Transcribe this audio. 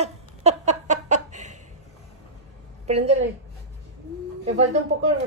Préndele. Me falta un poco de